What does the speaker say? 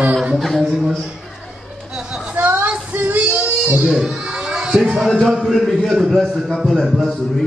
Recognizing us. So sweet. Okay. Since Father John couldn't be here to bless the couple and bless the ring,